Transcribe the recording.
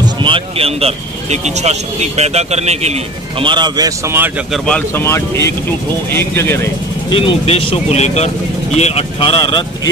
समाज के अंदर एक इच्छा शक्ति पैदा करने के लिए हमारा वैश्य समाज, अग्रवाल समाज एकजुट हो, एक जगह रहे, इन उद्देश्यों को लेकर ये 18 रथ।